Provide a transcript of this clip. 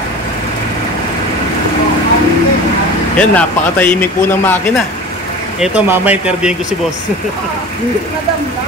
Yan, napakatahimik po ng makina. Ito, mama, interviewin ko si boss. Madam lang.